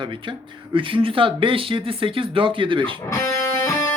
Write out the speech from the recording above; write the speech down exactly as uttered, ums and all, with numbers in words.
Tabii ki. Üçüncü tel beş yedi sekiz dört yedi beş.